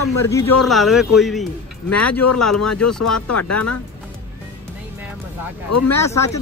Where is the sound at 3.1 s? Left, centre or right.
Left.